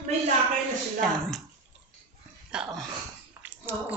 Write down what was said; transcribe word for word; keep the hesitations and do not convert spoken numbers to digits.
May locker na sila. Yan. Oo. Oo.